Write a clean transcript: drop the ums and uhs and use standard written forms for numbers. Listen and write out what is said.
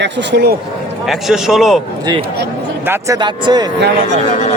116। 116। জি। দাচ্ছে দাচ্ছে? না না না।